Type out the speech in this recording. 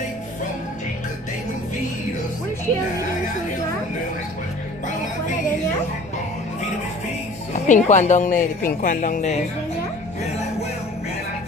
Which cheerleading shoes are? Pink one down there, the pink one down there.